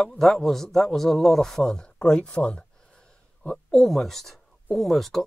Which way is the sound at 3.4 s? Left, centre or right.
Centre.